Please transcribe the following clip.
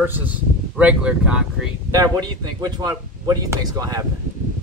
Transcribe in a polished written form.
Versus regular concrete. Dad, what do you think? Which one? What do you think is going to happen?